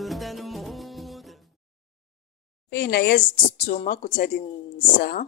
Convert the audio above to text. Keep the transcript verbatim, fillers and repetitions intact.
في هنايا زدت الثومه كنت غادي ننساها.